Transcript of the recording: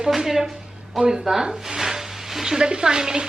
Yapabilirim. O yüzden şurada bir tane minik